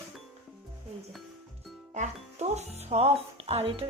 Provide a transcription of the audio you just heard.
এই যে এত সফট, আর এটার।